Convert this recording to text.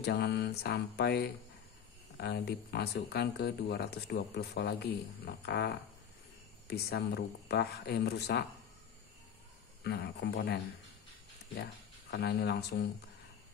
Jangan sampai dimasukkan ke 220 volt lagi, maka bisa merusak komponen ya, karena ini langsung.